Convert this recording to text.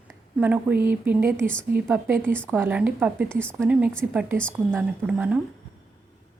మనకు ఈ పప్పే తీసుకోవాలండి. పప్పు తీసుకొని మిక్సీ పట్టేసుకుందాం ఇప్పుడు మనం.